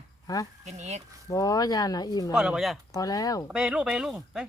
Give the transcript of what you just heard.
ฮะ กินอีก บ่ยาน่ะอิ่มแล้ว พอแล้วบ่ยาย พอแล้ว เอาไปให้ลูกไปให้ลุงไป